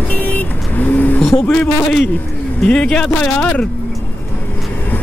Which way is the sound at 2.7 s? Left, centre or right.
Centre.